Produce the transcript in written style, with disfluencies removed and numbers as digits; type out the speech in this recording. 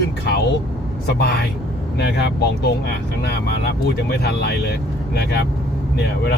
ขึ้นเขาสบายนะครับบอกตรงอ่ะข้างหน้ามาละพูดยังไม่ทันไรเลยนะครับเนี่ยเวลา